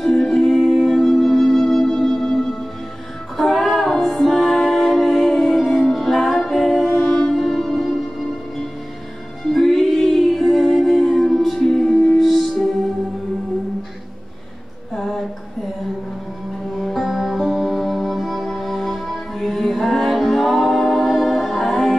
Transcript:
To dim, crowd smiling and clapping, breathing into sin. Back then, you had no.